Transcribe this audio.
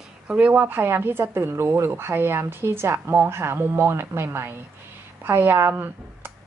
เขาเรียกว่าพยายามที่จะตื่นรู้หรือพยายามที่จะมองหามุมมองใหม่ ๆ พยายาม